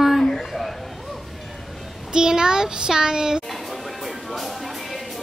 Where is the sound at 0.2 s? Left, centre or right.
Centre.